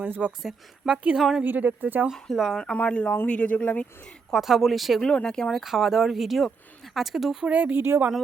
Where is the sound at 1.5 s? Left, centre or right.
Right.